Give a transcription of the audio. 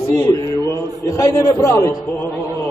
Всі. І хай ними править.